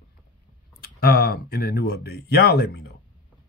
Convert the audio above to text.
In the new update. Y'all let me know.